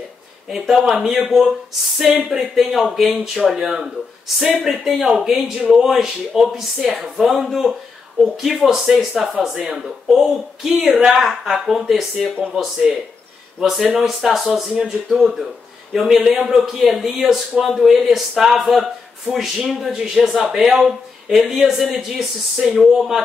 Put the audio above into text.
Então, amigo, sempre tem alguém te olhando, sempre tem alguém de longe observando o que você está fazendo ou o que irá acontecer com você. Você não está sozinho de tudo. Eu me lembro que Elias, quando ele estava fugindo de Jezabel, Elias ele disse: Senhor,